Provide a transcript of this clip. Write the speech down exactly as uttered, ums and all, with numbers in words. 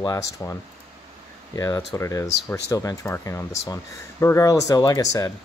Last one. Yeah, that's what it is. We're still benchmarking on this one. But regardless, though, like I said,